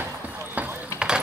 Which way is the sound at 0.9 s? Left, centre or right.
Left.